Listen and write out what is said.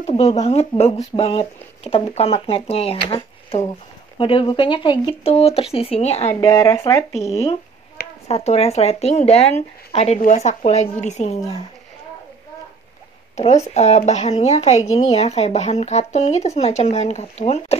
Tebel banget, bagus banget. Kita buka magnetnya ya. Tuh, model bukanya kayak gitu. Terus di sini ada resleting, satu resleting dan ada dua saku lagi di sininya. Terus bahannya kayak gini ya, kayak bahan katun gitu, semacam bahan katun.